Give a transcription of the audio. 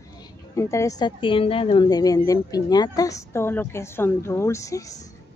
Entré a esta tienda donde venden piñatas, todo lo que son dulces.